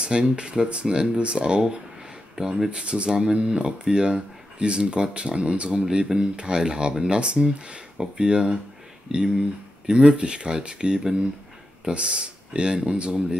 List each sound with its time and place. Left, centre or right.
0.0 s speech: right
2.3 s speech: centre